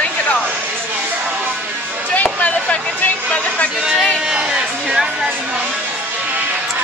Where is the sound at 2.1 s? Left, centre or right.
Left.